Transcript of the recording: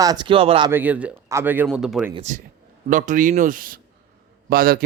আজকেও আবার আবেগের মধ্যে পড়ে গেছে। ডক্টর ইউনূস বাজারকে।